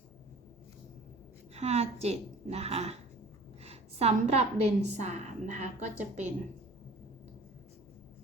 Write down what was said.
57 นะคะ สำหรับเด่น 3 นะคะ ก็จะเป็น